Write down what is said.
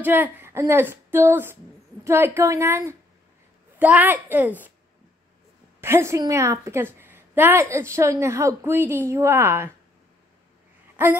And there's still strike going on. That is pissing me off because that is showing how greedy you are. And